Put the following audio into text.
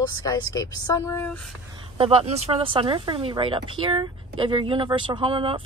Skyscape sunroof. The buttons for the sunroof are gonna be right up here. You have your universal home remote.